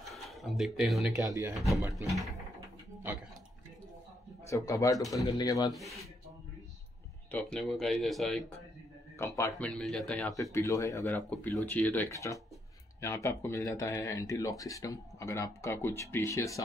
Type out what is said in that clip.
अब देखते हैं इन्होंने क्या दिया है कबाट में। ओके, सो कबाट ओपन करने के बाद तो अपने को गाइस ऐसा एक कंपार्टमेंट मिल जाता है। यहाँ पे पिलो है, अगर आपको पिलो चाहिए तो एक्स्ट्रा। यहाँ पे आपको मिल जाता है anti lock system, अगर आपका कुछ प्रीशियस।